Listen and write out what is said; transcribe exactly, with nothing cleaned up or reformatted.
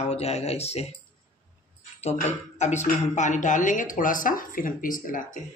हो जाएगा इससे। तो अब इसमें हम पानी डाल लेंगे थोड़ा सा, फिर हम पीस के लाते हैं।